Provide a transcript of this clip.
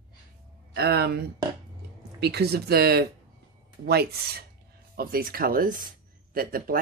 Because of the weights of these colours, that the